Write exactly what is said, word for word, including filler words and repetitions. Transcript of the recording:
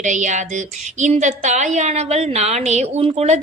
கிடையாது. இந்த தாயானவள் நானே உன் குல.